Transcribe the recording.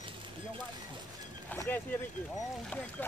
Yo wak. Uje sirik. Oh, uje.